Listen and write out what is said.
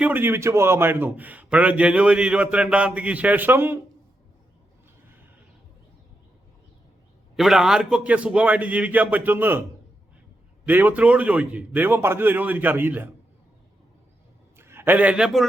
ഇവിടെ ജീവിച്ചു പോകാമായിരുന്നു. പക്ഷേ ജനുവരി 22-ാം തീയതിക്ക് ശേഷം ഇവിടെ ആർക്കൊക്കെ സുഖമായിട്ട് ജീവിക്കാൻ പറ്റുമെന്ന് ദൈവത്തിനോട് ചോദിക്കും. ദൈവം പറഞ്ഞു തരുമെന്ന് എനിക്കറിയില്ല. അല്ല, എന്നെപ്പോലുള്ള